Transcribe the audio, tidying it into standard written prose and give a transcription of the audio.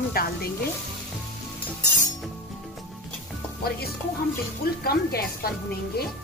डाल देंगे और इसको हम बिल्कुल कम गैस पर भुनेंगे।